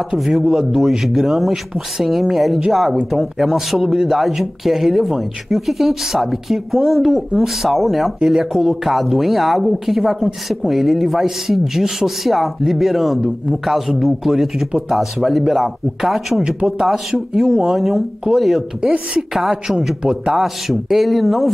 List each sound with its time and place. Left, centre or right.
0.2 s speech: centre
17.6 s speech: centre
18.8 s a woman's voice: right
19.3 s speech: centre